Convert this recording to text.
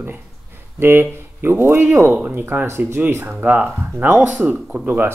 ね。で、予防医療に関して獣医さんが治すことが